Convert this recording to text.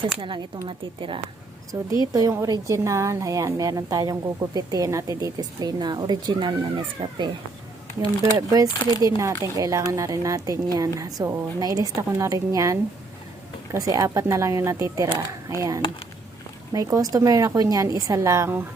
Na lang itong natitira. So, dito yung original, ayan, meron tayong gugupitin at i-display na original na Nescafe. Yung birch tree din natin, kailangan na rin natin yan. So, nailista ko na rin yan. Kasi apat na lang yung natitira. Ayan. May customer ako niyan, isa lang.